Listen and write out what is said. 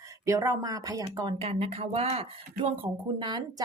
เดี๋ยวเรามาพยากรณ์กันนะคะว่า ดวงของคุณนั้นจะ